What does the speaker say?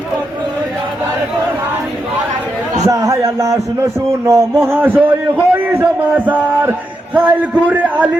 যাহাই আল্লাহ শুনো শুনো মহাশয় হই সমাচার, খাইল করে আলী।